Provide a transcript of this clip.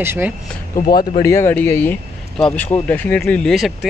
इसमें, तो बहुत बढ़िया गाड़ी है ये, तो आप इसको डेफिनेटली ले सकते हैं।